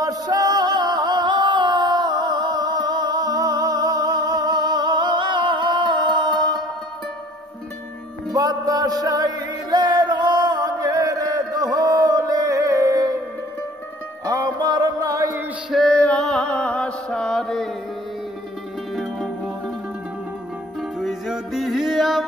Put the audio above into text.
বাতাসাইলে রঙের দোলে আমার নাই সে আশারে। তুই যদি।